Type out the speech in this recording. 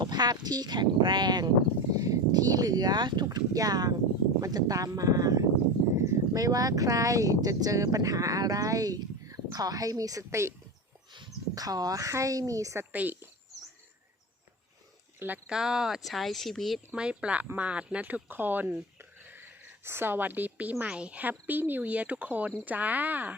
ภาพที่แข็งแรง ที่เหลือทุกๆอย่างมันจะตามมา ไม่ว่าใครจะเจอปัญหาอะไร ขอให้มีสติ ขอให้มีสติ แล้วก็ใช้ชีวิตไม่ประมาทนะทุกคน สวัสดีปีใหม่ Happy New Year ทุกคนจ้า